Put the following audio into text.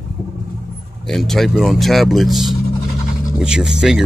And type it on tablets with your finger.